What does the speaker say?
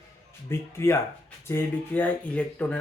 বিক্রিয়া, যে বিক্রিয়ায় ইলেকট্রনের